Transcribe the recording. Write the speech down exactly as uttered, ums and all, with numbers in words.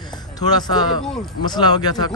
थोड़ा सा मसला हो गया था।